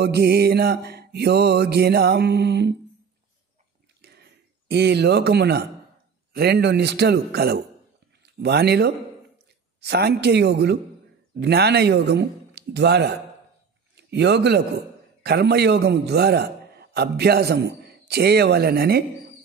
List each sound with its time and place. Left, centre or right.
0.0 s mantra: right
4.0 s a sound: right
6.3 s mantra: right
8.2 s speech: right
9.8 s mantra: right
13.9 s speech: right
15.2 s mantra: right
17.8 s speech: right